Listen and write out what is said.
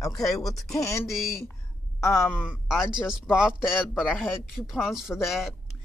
Okay, with the candy, I just bought that, but I had coupons for that.